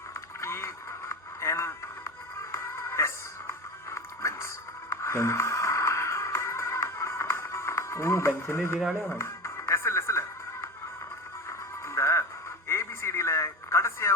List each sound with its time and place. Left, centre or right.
0.4 s music: left
8.3 s speech: left
9.0 s music: left
12.6 s radio: left